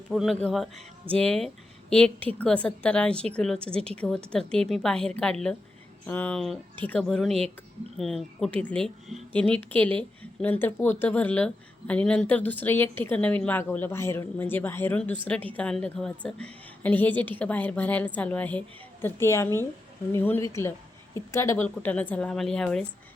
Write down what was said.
पूर्ण गव्हा जे एक ठिकं 70-80 किलोचं जे ठिकं होतं तर ते मी बाहेर काढलं. ठिकं भरून एक कुटीतले ते नीट केले. नंतर पोतं भरलं आणि नंतर दुसरं एक ठिकं नवीन मागवलं बाहेरून, म्हणजे बाहेरून दुसरं ठिकं आणलं गव्हाचं. आणि हे जे ठिकं बाहेर भरायला चालू आहे तर ते आम्ही नेऊन विकलं. इतका डबल कुटाणा झाला आम्हाला ह्यावेळेस.